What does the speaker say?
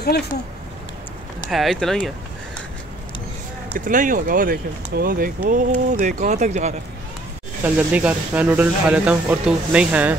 है इतना ही है, इतना ही होगा। वो देख, वो देख, वो देख कहाँ तक जा रहा है। चल जल्दी कर, मैं नूडल उठा लेता हूँ और तू नहीं है।